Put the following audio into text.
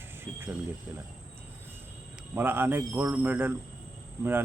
शिक्षण घेतलेलं आहे. मला अनेक गोल्ड मेडल मिळाले.